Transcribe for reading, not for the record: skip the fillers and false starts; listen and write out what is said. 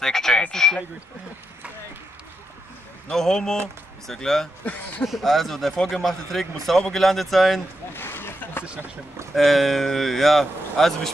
Exchange. No homo, ist ja klar. Also der vorgemachte Trick muss sauber gelandet sein. Ja, also wir